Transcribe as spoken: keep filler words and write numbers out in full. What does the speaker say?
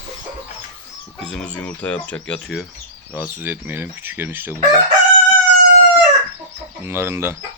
Bu kızımız yumurta yapacak, yatıyor. Rahatsız etmeyelim. Küçük enişte burada. Bunların da.